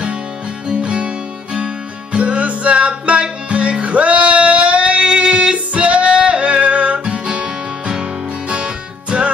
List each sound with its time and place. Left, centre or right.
0.7 s music: right
8.5 s music: right